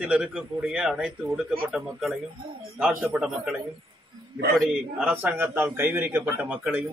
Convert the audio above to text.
இருக்கக்கூடிய அனைத்து ஒடுக்கப்பட்ட மக்களையும், தாழ்த்தப்பட்ட மக்களையும், இப்படி அரசாங்கத்தால் கைவிரிக்கப்பட்ட மக்களையும்.